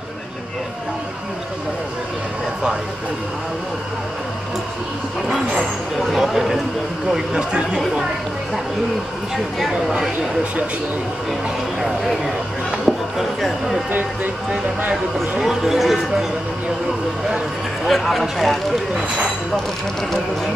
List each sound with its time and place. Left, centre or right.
5.9 s speech: centre
7.1 s speech: centre
9.9 s speech: centre
12.8 s music: centre
15.3 s speech: centre
17.8 s speech: centre